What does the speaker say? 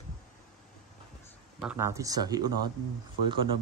Bác nào thích sở hữu nó với con âm.